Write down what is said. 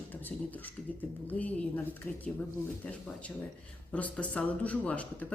Там сьогодні трошки діти були, і на відкритті ви були, теж бачили, розписали. Дуже важко. Тепер.